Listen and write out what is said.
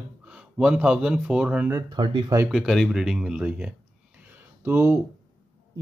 1435 के करीब रीडिंग मिल रही है। तो।